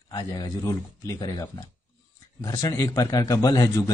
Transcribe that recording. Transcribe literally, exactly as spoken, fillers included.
आ जाएगा जो role play करेगा अपना। घर्षण एक प्रकार का बल है जो।